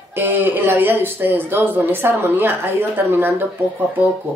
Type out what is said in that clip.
En la vida de ustedes dos, donde esa armonía ha ido terminando poco a poco.